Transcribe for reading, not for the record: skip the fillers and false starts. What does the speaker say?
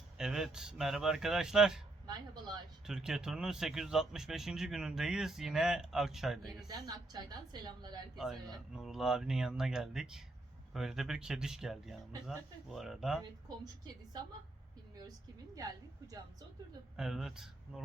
Evet, merhaba arkadaşlar. Merhabalar. Türkiye turunun 865. günündeyiz. Yine Akçay'dayız. Yeniden Akçay'dan selamlar herkese. Aynen. Nurullah abinin yanına geldik. Böyle de bir kediş geldi yanımıza bu arada. Evet, komşu kedisi ama bilmiyoruz kimin, geldi kucağımıza oturdu. Evet.